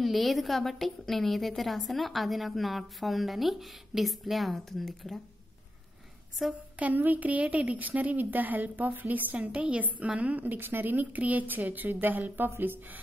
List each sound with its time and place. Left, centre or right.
0.0 s a woman's voice: centre
6.8 s a woman's voice: right
12.4 s music: right